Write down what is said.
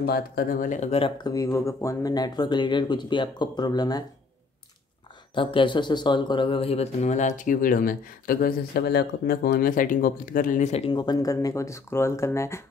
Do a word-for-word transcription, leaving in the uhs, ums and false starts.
बात करने वाले, अगर आपके वीवो के फ़ोन में नेटवर्क रिलेटेड कुछ भी आपको प्रॉब्लम है तो आप कैसे उसे सॉल्व करोगे वही बताने वाला आज की वीडियो में। तो कैसे सबसे पहले आपको अपने फ़ोन में सेटिंग ओपन कर लेनी। सेटिंग ओपन करने के बाद स्क्रॉल करना है।